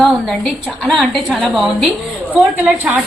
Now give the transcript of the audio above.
ఉందండి, చాలా అంటే చాలా బాగుంది. Four colour chart.